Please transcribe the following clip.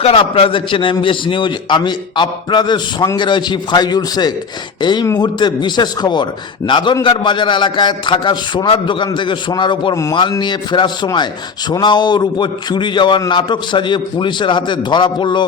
নমস্কার, আপনারা দেখছেন এমবিএস নিউজ। আমি আপনাদের সঙ্গে রয়েছি ফাইজুল শেখ। এই মুহূর্তে বিশেষ খবর, নাদনঘাট বাজার এলাকায় থাকা সোনার দোকান থেকে সোনার ওপর মাল নিয়ে ফেরার সময় সোনা ও রূপো চুরি যাওয়ার নাটক সাজিয়ে পুলিশের হাতে ধরা পড়ল।